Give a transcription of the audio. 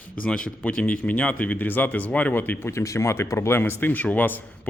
Значить, потім їх міняти, відрізати, зварювати і потім ще мати проблеми з тим, що у вас.